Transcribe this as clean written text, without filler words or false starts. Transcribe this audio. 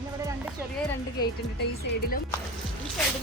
ഇവിടെ രണ്ട് ചെറിയ രണ്ട് ഗേറ്റ് ഉണ്ട് കേട്ടോ, ഈ സൈഡിലും ഈ സൈഡിലും.